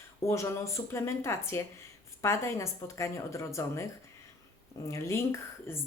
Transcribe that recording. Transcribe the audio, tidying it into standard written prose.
Ułożoną suplementację, wpadaj na spotkanie odrodzonych. Link.